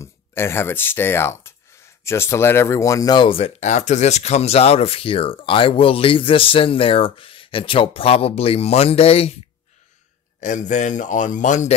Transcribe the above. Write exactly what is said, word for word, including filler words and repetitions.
and have it stay out. Just to let everyone know that after this comes out of here, I will leave this in there until probably Monday. And then on Monday,